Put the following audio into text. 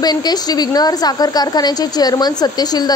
बेनके, श्री विघ्नहर साखर कारखान्याचे चेअरमन सत्यशील.